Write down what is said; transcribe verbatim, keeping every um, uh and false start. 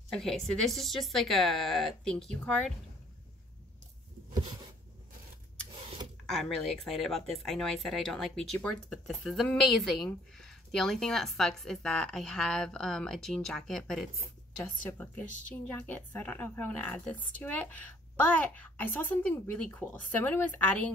Okay, so this is just like a thank you card. I'm really excited about this. I know I said I don't like Ouija boards, but this is amazing. The only thing that sucks is that I have um, a jean jacket, but it's just a bookish jean jacket, so I don't know if I want to add this to it. But I saw something really cool. Someone was adding